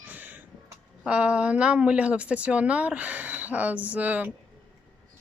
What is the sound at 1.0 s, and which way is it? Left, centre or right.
Speech, right.